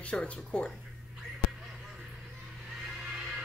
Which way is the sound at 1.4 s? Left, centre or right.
Centre.